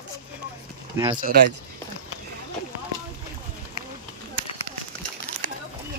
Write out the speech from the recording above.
ને આ સ્વરાજ.